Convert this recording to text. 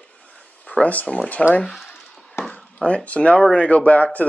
Press one more time. All right, so now we're going to go back to